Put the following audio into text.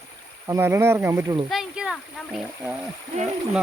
എന്നാലാണ് ഇറങ്ങാൻ പറ്റുള്ളൂ. എനിക്കിതാ, ഞാൻ പിടിക്കാം.